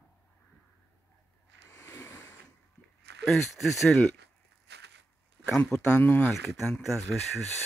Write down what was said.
Este es el Campo Tano al que tantas veces